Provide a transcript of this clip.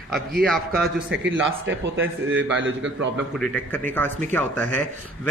अब ये आपका जो second last step होता है बायोलॉजिकल प्रॉब्लम को डिटेक्ट करने का, इसमें क्या होता है?